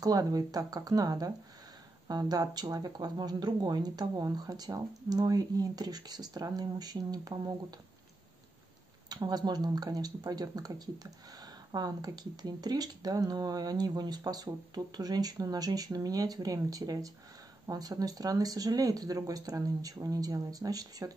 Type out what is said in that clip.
Складывает так, как надо. Да, человек, возможно, другой, не того он хотел. Но и интрижки со стороны мужчин не помогут. Возможно, он, конечно, пойдет на какие-то интрижки, да, но они его не спасут. Тут женщину на женщину менять, время терять. Он, с одной стороны, сожалеет, с другой стороны, ничего не делает. Значит, все-таки.